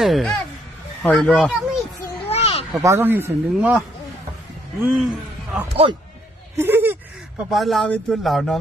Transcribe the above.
Hoi lua. Papa zong hi sin ding maw? Oi. Papa lau in tun lau nawn.